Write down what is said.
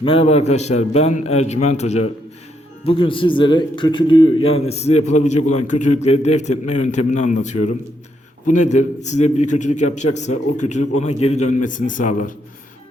Merhaba arkadaşlar, ben Ercüment Hoca. Bugün sizlere kötülüğü, yani size yapılabilecek olan kötülükleri deft etme yöntemini anlatıyorum. Bu nedir? Size bir kötülük yapacaksa o kötülük ona geri dönmesini sağlar.